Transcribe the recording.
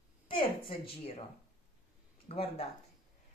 Terzo giro, guardate.